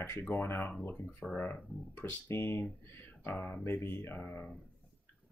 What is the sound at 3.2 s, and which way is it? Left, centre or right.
Speech, left.